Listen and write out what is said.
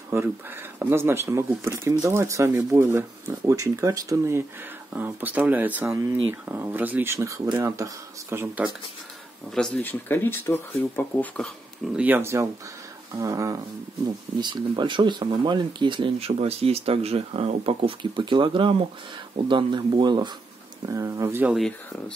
Рыб. Однозначно могу порекомендовать. Сами бойлы очень качественные. Поставляются они в различных вариантах, скажем так, в различных количествах и упаковках. Я взял, ну, не сильно большой, самый маленький, если я не ошибаюсь. Есть также упаковки по килограмму у данных бойлов. Взял я их.